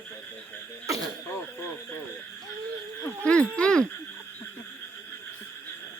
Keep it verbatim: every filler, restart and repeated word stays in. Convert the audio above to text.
Hmm, hmm.